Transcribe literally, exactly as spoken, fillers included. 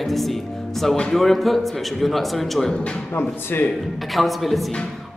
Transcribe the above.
To see, so I want your input to make sure your nights are enjoyable. Number two. Accountability.